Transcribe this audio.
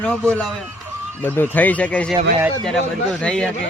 ન બોલાવે. બધું થઈ શકે છે ભાઈ, અત્યારે બધું થઈ શકે.